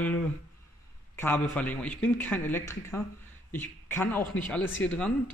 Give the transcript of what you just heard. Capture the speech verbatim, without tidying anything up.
Kabelverlegung. Ich bin kein Elektriker. Ich kann auch nicht alles hier dran.